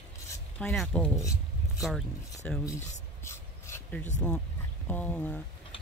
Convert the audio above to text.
Pineapple garden. So they're just all.